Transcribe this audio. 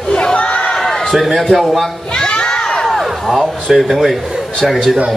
所以你们要跳舞吗？好，所以等会下一个阶段。